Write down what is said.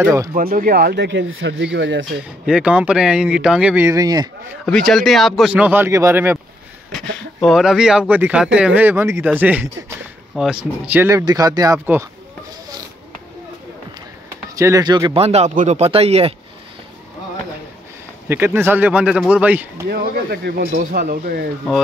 तो बंदों के हाल देखें जी सर्दी की वजह से। ये काम पर हैं, इनकी टांगें भी हिल रही हैं। अभी चलते हैं आपको स्नोफॉल के बारे में और अभी आपको दिखाते हैं मैं बंद की तरह से और चेयरलिफ्ट दिखाते हैं आपको। चेयरलिफ्ट जो कि बंद आपको तो पता ही है। ये कितने साल से बंद है तैमूर भाई? ये हो गया तकरीबन 2 साल हो गए हैं। और।